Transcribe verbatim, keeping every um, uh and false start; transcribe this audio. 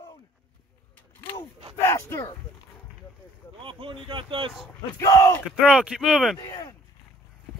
Move faster! Come on, Poon, you got this. Let's go! Good throw. Keep moving. The end.